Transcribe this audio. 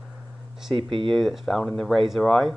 CPU that's found in the RAZR i.